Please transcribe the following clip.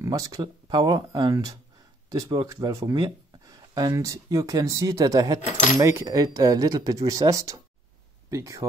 Muskel power, and this worked well for me. And you can see that I had to make it a little bit recessed because